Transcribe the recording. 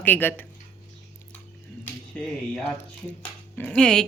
હકીકત. છે, યાદ છે. એ.